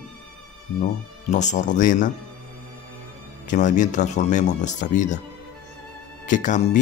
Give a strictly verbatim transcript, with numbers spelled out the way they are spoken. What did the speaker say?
¿no?, nos ordena que más bien transformemos nuestra vida, que cambiemos.